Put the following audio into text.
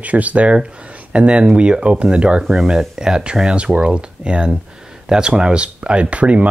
Pictures there. And then we opened the dark room at Transworld, and that's when I had pretty